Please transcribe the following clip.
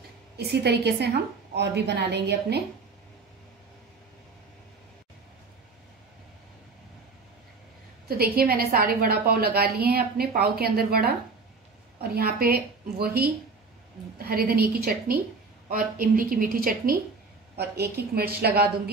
इसी तरीके से हम और भी बना लेंगे अपने। तो देखिए मैंने सारे वड़ा पाव लगा लिए हैं अपने पाव के अंदर वड़ा, और यहाँ पे वही हरे धनिए की चटनी और इमली की मीठी चटनी और एक एक मिर्च लगा दूंगी।